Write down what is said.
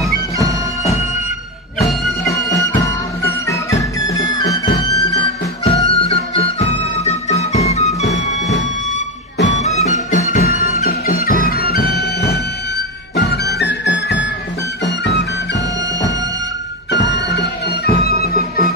(no speech)